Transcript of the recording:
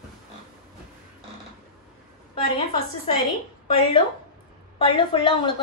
பாருங்க, first saree பல்லு ஃபுல்லாக உங்களுக்கு.